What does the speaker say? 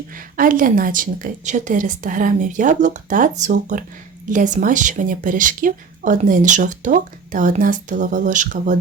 А для начинки 400 г яблук та цукор. Для змащування пиріжків 1 жовток та 1 столова ложка води.